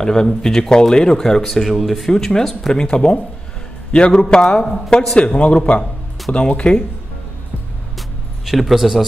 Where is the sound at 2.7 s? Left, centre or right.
Left.